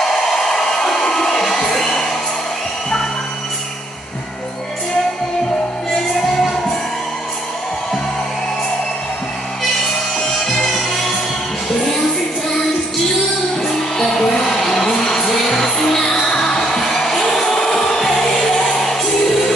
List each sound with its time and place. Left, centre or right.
0.0 s hair dryer: centre
10.1 s music: centre
13.6 s music: centre